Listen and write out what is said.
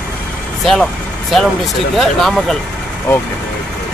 Salem district, Namakkal. Okay.